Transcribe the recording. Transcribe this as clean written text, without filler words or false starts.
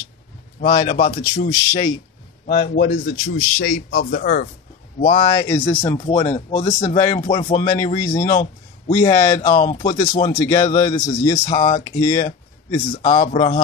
Right, about the true shape. Right, what is the true shape of the earth? Why is this important? Well, this is very important for many reasons. You know, we had put this one together. This is Yishak here. This is Abraham.